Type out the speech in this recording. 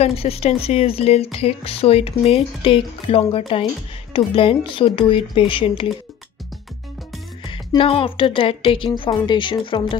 Consistency is little thick, so it may take longer time to blend, so do it patiently. Now after that, taking foundation from the